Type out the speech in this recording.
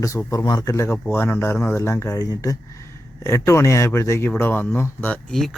Super മാർക്കറ്റിലൊക്കെ പോകാനുണ്ടായിരുന്നു. അതെല്ലാം കഴിഞ്ഞിട്ട് 8 മണിയായപ്പോഴത്തേക്ക് ഇവിടെ വന്നു. ഈ